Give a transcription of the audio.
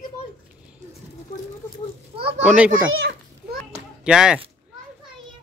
वो नहीं फूटा। क्या है?